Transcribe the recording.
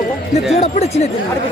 నేను దూడప్పుడు ఇచ్చిన.